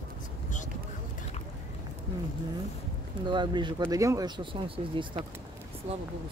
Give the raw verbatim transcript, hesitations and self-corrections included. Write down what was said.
Угу. Давай ближе подойдем, потому что солнце здесь так. Слава богу.